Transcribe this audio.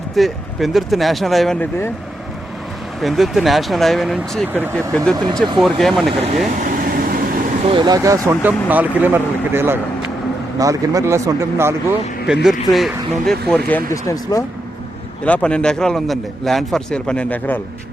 Pendurthi national highway అండి ఇది. Pendurthi national highway నుంచి ఇక్కడికి పెందుర్తి నుంచి 4 km అండి ఇక్కడికి. సో ఇలాగా సొంటం 4 కిలోమీటర్లు ఇక్కడ, ఇలాగా 4 కిలోమీటర్ల సొంటం 4, పెందుర్తి నుండి 4 km డిస్టెన్స్లో ఇలా 12 ఎకరాలు ఉందండి. Land for sale 12 ఎకరాలు.